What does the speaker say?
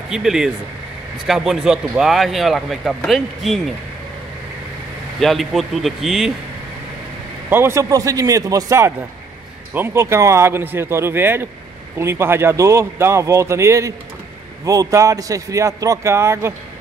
Que beleza. Descarbonizou a tubagem, olha lá como é que tá branquinha. Já limpou tudo aqui. Qual vai ser o procedimento, moçada? Vamos colocar uma água nesse injetório velho, com limpa radiador, dar uma volta nele, voltar, deixar esfriar, troca a água.